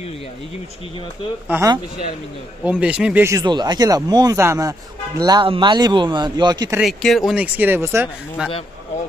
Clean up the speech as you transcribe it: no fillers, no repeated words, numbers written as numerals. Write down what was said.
Yurgan 23 24. 15,5 ming. 15 500 dollar. Akalar, Monzami, Malibumi yoki Tracker 10X kerak bo'lsa, Monza ham.